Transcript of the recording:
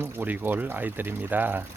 우리골 아이들입니다.